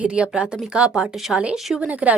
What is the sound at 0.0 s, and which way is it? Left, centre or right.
Speech, right.